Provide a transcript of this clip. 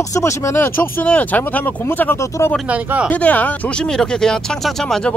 촉수 보시면은 촉수는 잘못하면 고무장갑도 뚫어버린다니까 최대한 조심히 이렇게 그냥 창창창 만져보고.